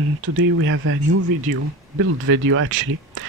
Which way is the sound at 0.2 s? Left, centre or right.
Right.